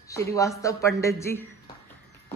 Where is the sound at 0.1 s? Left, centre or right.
Centre.